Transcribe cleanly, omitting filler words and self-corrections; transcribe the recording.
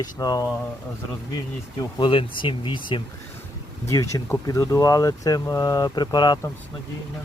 З розбіжністю хвилин 7-8 дівчинку підгодували цим препаратом снодійним.